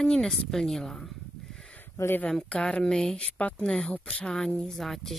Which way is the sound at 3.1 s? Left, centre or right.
Left.